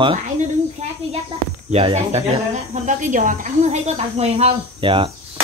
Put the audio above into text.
Phải, nó đứng khác cái vách đó. Dạ, chắc Hôm đó cái giò cẳng nó thấy có tật nguyền không? Dạ.